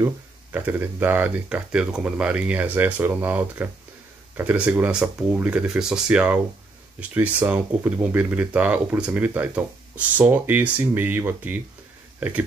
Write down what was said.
Carteira de identidade, carteira do Comando Marinha, Exército, Aeronáutica, carteira de Segurança Pública, Defesa Social, instituição, Corpo de Bombeiro Militar ou Polícia Militar. Então, só esse e-mail aqui é que